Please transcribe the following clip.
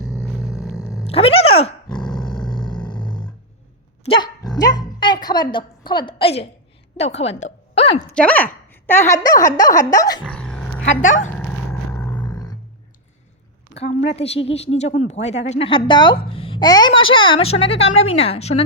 খাবি না তো? যা যা, আয় খাবার দাও, খাবার দাও, এই যে দাও, খাবার দাও। ও যাবা? তা হাত দাও, হাত দাও, হাত দাও, হাত দাও। কামড়াতে শিখিস নি যখন ভয় দেখাস না, হাত দাও। এই মশা, আমার সোনাকে কামড়াবি না, সোনা।